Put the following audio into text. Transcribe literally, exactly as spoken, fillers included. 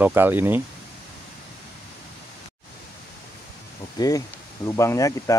Lokal ini. Oke, lubangnya kita